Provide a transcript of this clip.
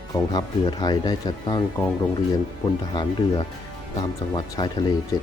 กองทัพเรือไทยได้จัดตั้งกองโรงเรียนพลทหารเรือตามจังหวัดชายทะเล 7